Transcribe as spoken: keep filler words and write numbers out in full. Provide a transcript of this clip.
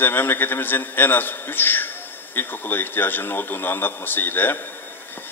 Memleketimizin en az üç ilkokula ihtiyacının olduğunu anlatması ile.